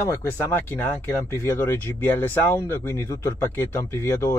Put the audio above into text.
E questa macchina ha anche l'amplificatore JBL Sound, quindi tutto il pacchetto amplificatore.